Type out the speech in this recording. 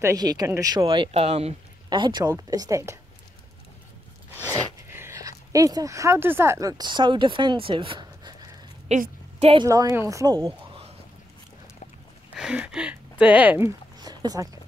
That he can destroy a hedgehog that's dead. How does that look so defensive? It's dead lying on the floor. To him, it's like,